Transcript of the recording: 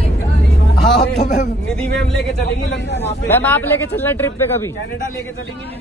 आप तो मैम निधि मैम लेके चलेंगी लंदन वहाँ पे। मैम आप लेके चलना ट्रिप पे कभी। कनाडा लेके चलेंगी।